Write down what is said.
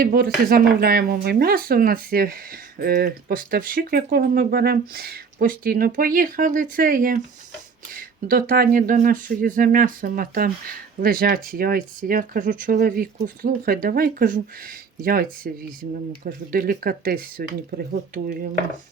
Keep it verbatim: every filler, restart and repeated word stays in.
Борці замовляємо ми м'ясо, у нас є е, поставщик, якого ми беремо постійно. Поїхали, це є до Тані, до нашої за м'ясом, а там лежать яйці. Я кажу чоловіку: "Слухай, давай, кажу, яйця візьмемо". Кажу, делікатес сьогодні приготуємо.